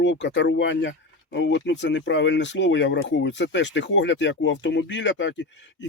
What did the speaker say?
Тарування. От, ну, це неправильне слово, я враховую. Це теж техогляд, як у автомобіля, так і.